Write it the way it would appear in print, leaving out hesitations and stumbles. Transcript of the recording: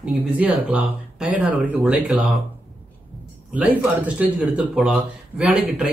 நீங்கள் பிஸியாக இருக்கலாம், டயர்டாகிற வரைக்கும் உழைக்கலாம், லைஃப் அடுத்த ஸ்டேஜுக்கு எடுத்துகிட்டு போகலாம், வேலைக்கு ட்ரை.